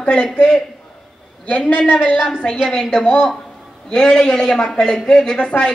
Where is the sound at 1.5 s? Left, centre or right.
Left; by 4.6 s centre.